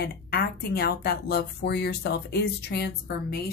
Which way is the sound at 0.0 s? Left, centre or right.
Left.